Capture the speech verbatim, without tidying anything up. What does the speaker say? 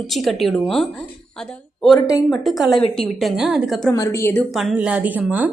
குச்சி கட்டி விடுவோம். அதாவது ஒரு டைம் மட்டும் களை வெட்டி விட்டேங்க. அதுக்கப்புறம் மறுபடியும் எதுவும் பண்ணல அதிகமாக.